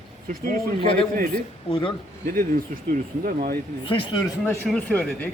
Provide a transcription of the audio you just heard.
Suç duyurusunun mahiyeti neydi? Buyurun. Ne dediniz suç duyurusunda? Mahiyeti neydi? Suç duyurusunda şunu söyledik.